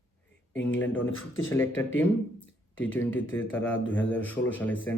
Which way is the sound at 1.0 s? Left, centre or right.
Left.